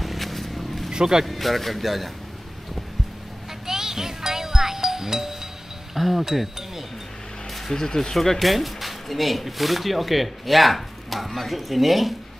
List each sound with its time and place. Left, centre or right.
0.0 s vehicle: centre
0.9 s speech: centre
1.2 s speech: centre
3.6 s music: centre
5.9 s speech: centre
7.7 s speech: centre
8.2 s speech: centre